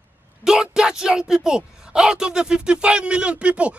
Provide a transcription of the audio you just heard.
Don't touch young people. Out of the 55 million people,